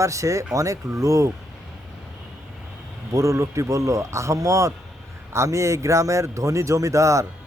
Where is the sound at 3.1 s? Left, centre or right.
Right.